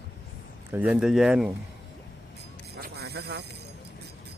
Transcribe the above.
ใจเย็นใจเย็น รักมาครับ